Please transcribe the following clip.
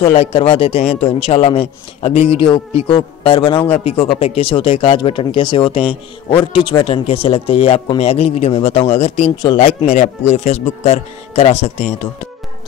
Like करवा देते हैं तो इंशाल्लाह मैं अगली वीडियो पीको पर बनाऊंगा। पीको कपड़े कैसे होते हैं, काज बटन कैसे होते हैं और टिच बटन कैसे लगते हैं, ये आपको मैं अगली वीडियो में बताऊंगा। अगर 300 लाइक मेरे आप पूरे फेसबुक पर करा सकते हैं तो।